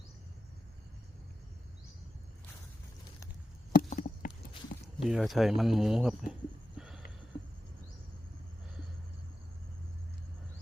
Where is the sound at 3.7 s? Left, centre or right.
Left.